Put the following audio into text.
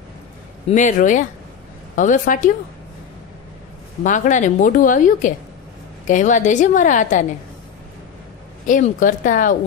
મેં રોયા, હવે ફાટ્યો? માકડાને મોઢું આવ્યું કે કહેવા દેજે મારા આતાને. એમ કરતા.